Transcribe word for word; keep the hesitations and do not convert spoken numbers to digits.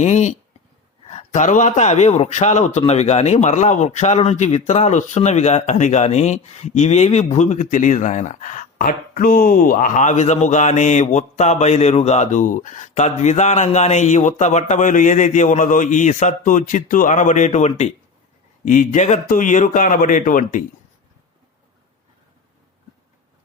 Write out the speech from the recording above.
తరువాత అవే వృక్షాలు అవుతున్నవి కానీ, మరలా వృక్షాల నుంచి విత్తనాలు వస్తున్నవి అని కానీ ఇవేవి భూమికి తెలియదు నాయన. అట్లు ఆ విధముగానే ఉత్త బయలేరు కాదు, తద్విధానంగానే ఈ ఉత్త బట్ట బయలు ఏదైతే ఉన్నదో, ఈ సత్తు చిత్తు అనబడేటువంటి, ఈ జగత్తు ఎరుక అనబడేటువంటి.